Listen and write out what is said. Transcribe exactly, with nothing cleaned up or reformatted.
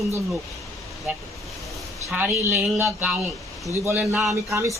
সুন্দর লুক দেখেন, শাড়ি, লেহেঙ্গা, গাউন। যদি বলেন না আমি কামিজ।